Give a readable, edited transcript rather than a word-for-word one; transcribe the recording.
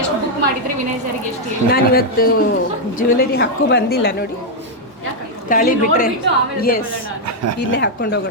Book ಮಾಡಿದ್ರೆ ವಿನಯ್ ಸರ್ಗೆ ಎಷ್ಟು? ನಾನಿವತ್ತು ಜ್ಯುವೆಲರಿ ಹಾಕೋ ಬಂದಿಲ್ಲ ನೋಡಿ. ತಾಳಿ ಬಿಟ್ಟರೆ. ಎಸ್, ಇಲ್ಲೇ ಹಾಕ್ಕೊಂಡು ಹೋಗೋಣ.